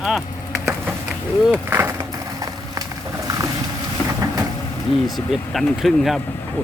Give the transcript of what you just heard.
อ่ะ เออ21 ตันครึ่งครับโอ้